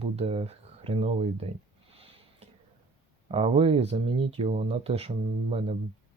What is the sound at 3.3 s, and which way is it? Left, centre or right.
Speech, centre.